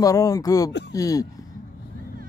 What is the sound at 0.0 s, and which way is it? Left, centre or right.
A man's voice, centre.